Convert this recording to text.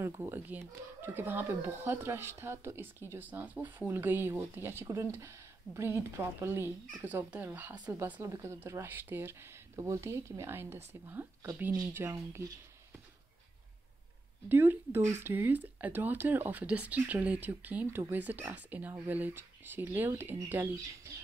Go again. क्योंकि वहाँ पे बहुत रश था तो इसकी जो सांस वो फूल गई होती है। She couldn't breathe properly because of the hustle bustle, because of the rush there. तो बोलती है कि मैं आइंदा से वहाँ कभी नहीं जाऊँगी। During those days, a daughter of a distant relative came to visit us in our village. She lived in Delhi.